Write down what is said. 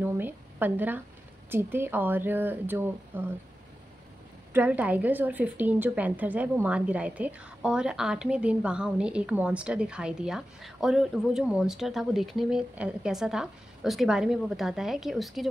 में 15 चीते और जो 12 टाइगर्स और 15 जो पैंथर्स है वो मार गिराए थे। और 8वें दिन वहाँ उन्हें एक मॉन्स्टर दिखाई दिया और वो जो मॉन्स्टर था वो देखने में कैसा था उसके बारे में वो बताता है कि उसकी जो।